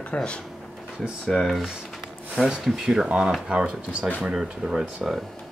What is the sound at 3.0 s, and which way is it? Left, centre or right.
Speech, centre.